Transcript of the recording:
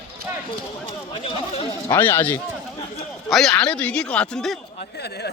아니, 아직. 아니, 안 해도 이길 것 같은데?